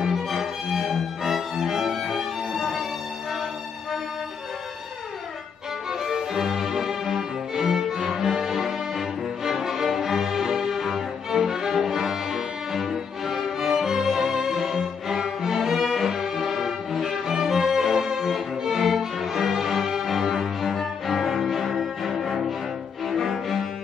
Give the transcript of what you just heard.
(no speech)